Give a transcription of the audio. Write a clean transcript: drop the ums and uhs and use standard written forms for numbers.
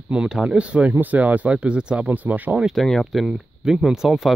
Momentan ist, weil ich muss ja als Waldbesitzer ab und zu mal schauen. Ich denke, ihr habt den Wink mit dem Zaunpfahl.